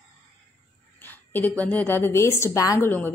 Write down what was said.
இதுக்கு வந்து ஏதாவது வேஸ்ட் பேங்கிள் உங்கள்